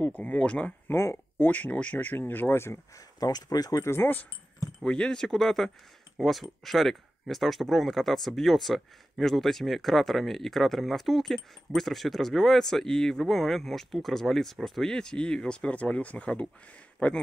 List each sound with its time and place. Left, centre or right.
0.0 s speech: left
0.9 s speech: left
3.2 s speech: left
3.8 s speech: left
4.8 s speech: centre